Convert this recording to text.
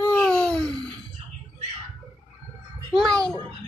ไม่